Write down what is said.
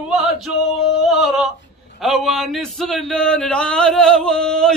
وجورا أواني سغلان العراوي.